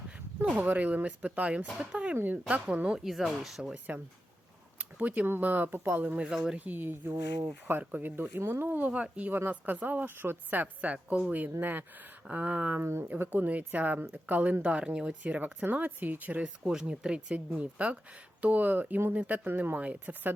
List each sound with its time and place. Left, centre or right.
0.5 s speech: right
2.1 s speech: right
2.9 s speech: centre
4.8 s speech: right
6.2 s speech: centre
6.7 s a woman's voice: right
8.9 s speech: right
9.3 s a woman's voice: right
12.8 s speech: right
13.3 s speech: right
16.4 s speech: centre